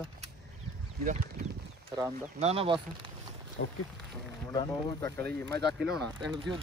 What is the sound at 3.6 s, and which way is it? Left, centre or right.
Speech, left.